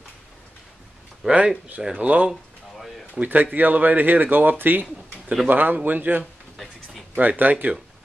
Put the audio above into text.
Right? Say hello. How are you? Can we take the elevator here to go up to eat? To the Bahamas, Windjammer? Deck 16. Right, thank you.